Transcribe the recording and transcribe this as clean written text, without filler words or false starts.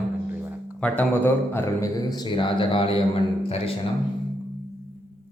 நன்றி, வணக்கம். பட்டம்புதூர் அருள்மிகு ஸ்ரீ ராஜகாளியம்மன் தரிசனம்.